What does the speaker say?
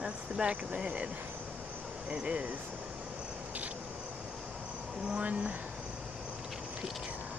That's the back of the head. It is one piece.